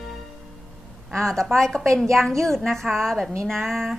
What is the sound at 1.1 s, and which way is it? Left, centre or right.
A woman's voice, centre.